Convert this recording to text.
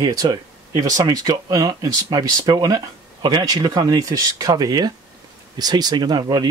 Here too. Either something's got in it and maybe spilt in it. I can actually look underneath this cover here. This heatsink, I don't really